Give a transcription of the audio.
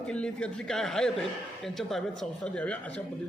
केलेली त्यातली काय हयात आहेत त्यांच्या ताब्यात संस्था द्याव्या अशा पद्धतीने.